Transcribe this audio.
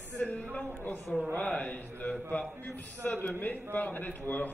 Excellent Authorized par Upsa de Mai par Network.